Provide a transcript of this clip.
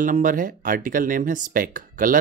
Number है, article name है spec, colour.